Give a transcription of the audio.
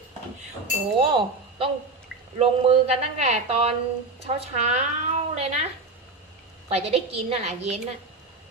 โอ้ต้อง ลงมือกันตั้งแต่ตอนเช้าๆเลยนะ กว่าจะได้กินน่ะแหละเย็นน่ะ